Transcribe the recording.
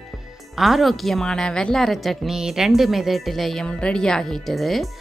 ஆரோக்கியமான வெள்ளார சட்னி ரெண்டு மெதட்டிலையும் ரெடி ஆகிட்டது.